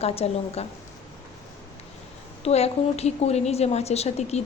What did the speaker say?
কাঁচা লঙ্কা। তো এখনও ঠিক করিনি যে মাছের সাথে কী।